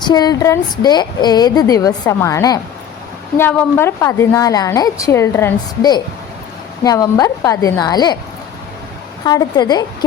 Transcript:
Children's day ഏത് ദിവസമാണ്? November 14 ആണ് children's day, November 14. അടുത്തത്,